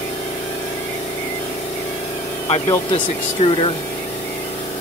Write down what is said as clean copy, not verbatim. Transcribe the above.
I built this extruder.